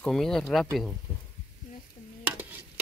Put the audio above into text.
Comida es rápido. No es comida.